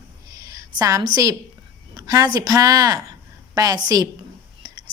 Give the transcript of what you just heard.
30 55 80.